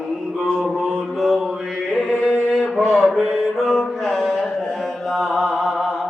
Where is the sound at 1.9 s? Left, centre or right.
Centre.